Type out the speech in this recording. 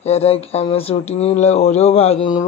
ഏറെ ക്യാമറ ഷൂട്ടിങ്ങുള്ള ഓരോ ഭാഗങ്ങളും.